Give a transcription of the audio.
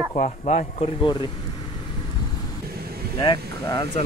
Qua, vai, corri, corri. Ecco, alza.